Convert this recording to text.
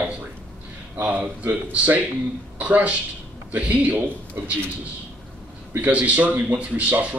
Calvary. Satan crushed the heel of Jesus because he certainly went through suffering.